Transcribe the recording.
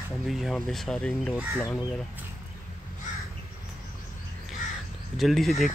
अभी यहाँ पे सारे इंडोर प्लांट वगैरह जल्दी से देख।